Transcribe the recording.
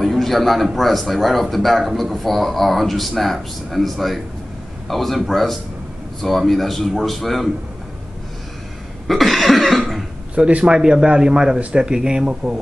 Usually I'm not impressed. Like right off the back, I'm looking for 100 snaps, and it's like, I was impressed. So I mean, that's just worse for him. So this might be a battle you might have to step your game up or